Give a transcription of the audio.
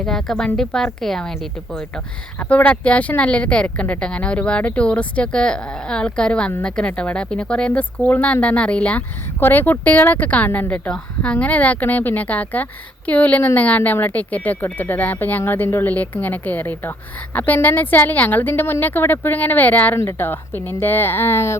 കാക്ക വണ്ടി പാർക്ക് ചെയ്യാൻ വേണ്ടിയിട്ട് പോയിട്ടോ. അപ്പോൾ ഇവിടെ അത്യാവശ്യം നല്ലൊരു തിരക്കുണ്ട് കേട്ടോ. അങ്ങനെ ഒരുപാട് ടൂറിസ്റ്റൊക്കെ ആൾക്കാർ വന്നിക്കണ് കേട്ടോ ഇവിടെ. പിന്നെ കുറേ എന്താ സ്കൂളിൽ നിന്ന് എന്താണെന്ന് അറിയില്ല, കുറേ കുട്ടികളൊക്കെ കാണുന്നുണ്ട് കേട്ടോ. അങ്ങനെ ഇതാക്കണേ. പിന്നെ കാക്ക ക്യൂവിൽ നിന്നുകാണ്ട് നമ്മളെ ടിക്കറ്റൊക്കെ എടുത്തിട്ട് അപ്പോൾ ഞങ്ങളിതിന്റെ ഉള്ളിലേക്ക് ഇങ്ങനെ കയറി കേട്ടോ. അപ്പോൾ എന്താണെന്ന് വെച്ചാൽ ഞങ്ങളിതിന്റെ മുന്നൊക്കെ ഇവിടെ എപ്പോഴും ഇങ്ങനെ വരാറുണ്ട് കേട്ടോ. പിന്നെ എന്റെ